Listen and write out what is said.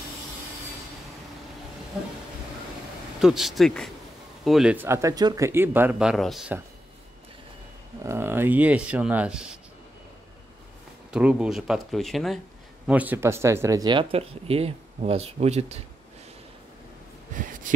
Тут стык улиц Ататюрка и Барбаросса. Есть у нас трубы уже подключены. Можете поставить радиатор, и у вас будет.